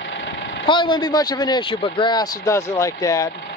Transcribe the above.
Probably wouldn't be much of an issue, but grass does it like that.